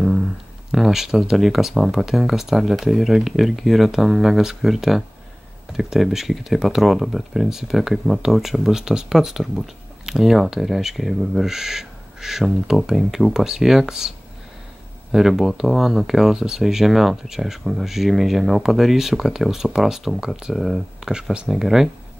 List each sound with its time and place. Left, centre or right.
0.7 s speech: centre
21.0 s speech: centre
21.5 s speech: centre